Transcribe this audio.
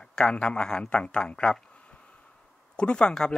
การทำอาหารต่างๆครับ คุณผู้ฟังครับ